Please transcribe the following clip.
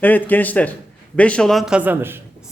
Evet gençler, 5 olan kazanır.